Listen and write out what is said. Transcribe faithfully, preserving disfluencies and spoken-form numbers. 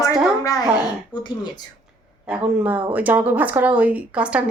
পরে তোমরা এই হ্যাঁ। পুঁথি নিয়েছো। এখন ওই জামা কাপড় ভাঁজ করা ওই কাজটা।